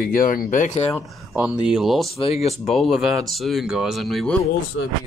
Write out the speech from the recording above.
Going back out on the Las Vegas Boulevard soon, guys, and we will also be